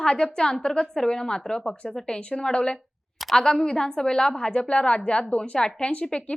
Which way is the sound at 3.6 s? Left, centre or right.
Centre.